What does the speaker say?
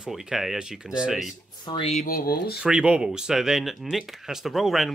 40k, as you can see. 3 baubles. 3 baubles. So then Nick has to roll randomly.